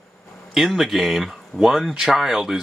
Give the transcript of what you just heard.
In the game, one child is